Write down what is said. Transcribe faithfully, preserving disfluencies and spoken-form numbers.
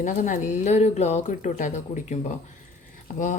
ഇതിനൊക്കെ നല്ലൊരു ഗ്ലോ കിട്ടും കേട്ടോ അത് കുടിക്കുമ്പോൾ. അപ്പോൾ.